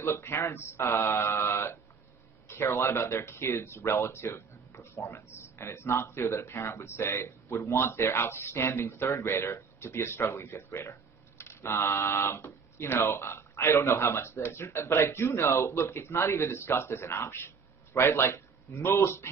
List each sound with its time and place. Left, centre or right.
0.0 s a man's voice: left